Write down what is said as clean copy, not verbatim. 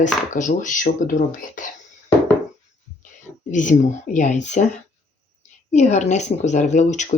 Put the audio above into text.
Зараз покажу, що буду робити. Візьму яйця і гарнесенько зараз вилучкою.